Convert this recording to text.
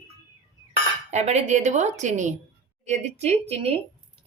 এবারে দিয়ে দেবো চিনি। দিয়ে দিচ্ছি চিনি।